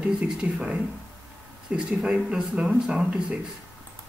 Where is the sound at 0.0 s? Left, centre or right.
Centre.